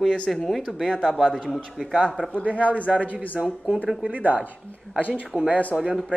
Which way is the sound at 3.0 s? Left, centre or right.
Left.